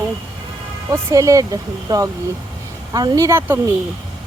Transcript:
ও ছেলের ডগি, আর নীরা তো মেয়ে।